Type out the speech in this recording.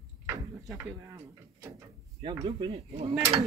What's up your arm? Jammed up, isn't it?